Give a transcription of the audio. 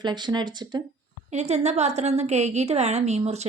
Reflection അടിച്ചിട്ട്. ഇനി തിന്ന പാത്രം ഒന്ന് കഴുകിയിട്ട് വേണം മീൻ മുറിച്ച്.